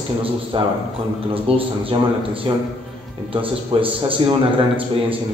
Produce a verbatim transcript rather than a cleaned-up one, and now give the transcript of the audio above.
Que nos gustaban, con, que nos gustan, nos llaman la atención. Entonces, pues ha sido una gran experiencia.